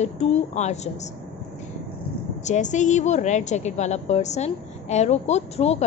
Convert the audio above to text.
The two archers. जैसे ही वो red jacket वाला पर्सन एरो को थ्रो।